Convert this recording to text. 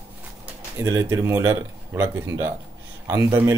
இதில் திருமூலர் விளக்குகின்றார். அந்தமில்.